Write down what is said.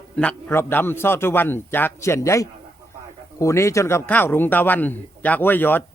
นักรบดำซอสุวรรณจากเชียนใหญ่ คู่นี้ชนกับข้าวรุงตะวันจากห้วยยอด